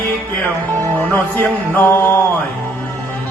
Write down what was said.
แก้วเนาะเสียงน้อย